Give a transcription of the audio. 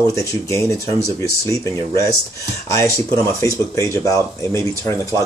That you've gained in terms of your sleep and your rest. I actually put on my Facebook page about maybe turning the clock.